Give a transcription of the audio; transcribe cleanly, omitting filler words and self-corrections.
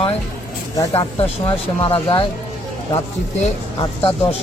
রাত 8টার সময় সে মারা যায়। রাত্রিতে 8টা 10।